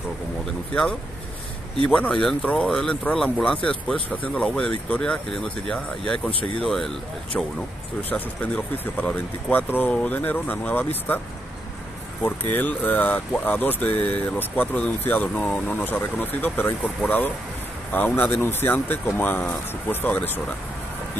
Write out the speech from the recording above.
Como denunciado. Y bueno, y él entró en la ambulancia después haciendo la V de victoria, queriendo decir ya he conseguido el show, ¿no? Entonces se ha suspendido el juicio para el 24 de enero, una nueva vista, porque él a dos de los cuatro denunciados no nos ha reconocido, pero ha incorporado a una denunciante como a supuesto agresora.